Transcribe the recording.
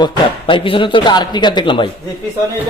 ভাই, পিছনে তো একটা আরেকটি কাঠ দেখলাম ভাই। জি, পিছনে।